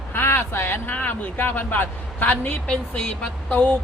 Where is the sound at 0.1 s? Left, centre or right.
Left; by 3.7 s centre.